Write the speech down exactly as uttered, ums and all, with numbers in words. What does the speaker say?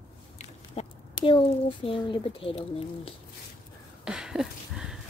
The little family of potato things.